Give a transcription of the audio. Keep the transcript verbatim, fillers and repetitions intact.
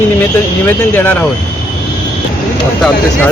निवेदन निवेदन देणार आहोत. फक्त आमच्या शाळेत.